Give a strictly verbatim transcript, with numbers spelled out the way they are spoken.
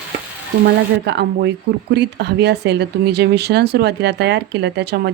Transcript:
तुम्हाला जर का आंबोळी कुरकुरीत हवी असेल तर तुम्ही जे मिश्रण सुरुवातीला तयार केलं त्याच्यामध्ये.